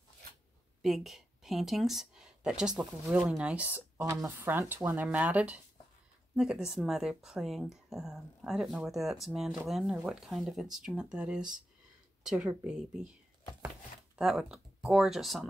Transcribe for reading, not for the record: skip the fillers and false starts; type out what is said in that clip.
Big paintings that just look really nice on the front when they're matted. Look at this mother playing, I don't know whether that's a mandolin or what kind of instrument that is, to her baby. That would look gorgeous on